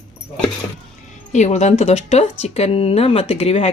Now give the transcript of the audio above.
ಈಗ ಉಳ್ದಂಥದ್ದಷ್ಟು ಚಿಕನ್ ಮತ್ತು ಗ್ರೇವಿ ಹಾಕಿ.